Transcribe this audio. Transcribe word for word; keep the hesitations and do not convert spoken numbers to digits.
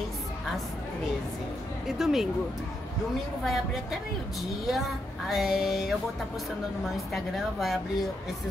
Às treze. E domingo? Domingo vai abrir até meio-dia. É, eu vou estar postando no meu Instagram, vai abrir esses